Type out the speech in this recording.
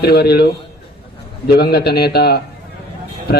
వర్యులు దివంగత నేత.